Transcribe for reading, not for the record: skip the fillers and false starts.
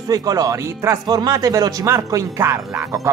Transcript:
Suoi colori, trasformate Velocimarco in Carla.